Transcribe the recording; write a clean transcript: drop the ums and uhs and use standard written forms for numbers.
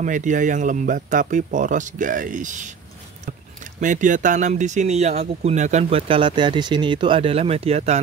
Media yang lembab tapi poros guys. Media tanam di sini yang aku gunakan buat Kalatea di sini itu adalah media